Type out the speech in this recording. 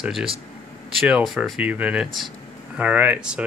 So just chill for a few minutes. All right, so